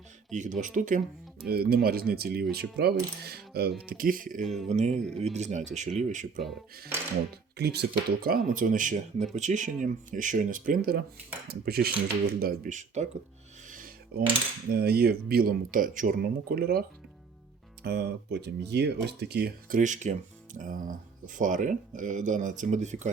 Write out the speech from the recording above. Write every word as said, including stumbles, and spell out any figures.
Їх два штуки. Е, Нема різниці, лівий чи правий. Е, В таких е, вони відрізняються, що лівий, що правий. От. Кліпси потолка, ну, це вони ще не почищені, щойно з принтера. Почищені вже виглядають більше так от. От. Е, Є в білому та чорному кольорах. Е, Потім є ось такі кришки е, фари. Е, Дана це модифікація.